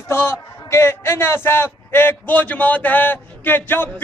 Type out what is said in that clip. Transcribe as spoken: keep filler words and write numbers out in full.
था कि N S F एक वो जमात है कि जब।